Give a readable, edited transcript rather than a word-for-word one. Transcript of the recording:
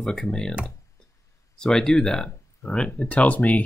A command. So I do that. All right. It tells me